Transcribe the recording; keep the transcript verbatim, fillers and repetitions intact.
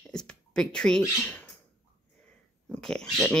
It's a big treat. Okay, let me.